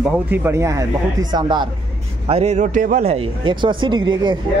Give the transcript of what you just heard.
बहुत ही बढ़िया है, बहुत ही शानदार। अरे रोटेबल है ये, 180 डिग्री के।